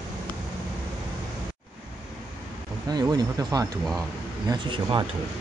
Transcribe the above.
我刚刚有问你会不会画图哦，你要去学画图。